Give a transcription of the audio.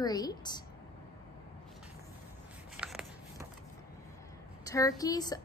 Great. Turkeys